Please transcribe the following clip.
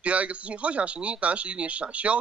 第二个事情好像是你当时已经是上小。